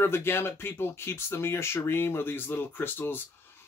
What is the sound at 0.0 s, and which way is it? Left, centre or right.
Speech, left.